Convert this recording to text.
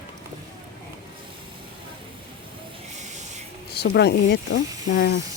Sobrang init oh. Na.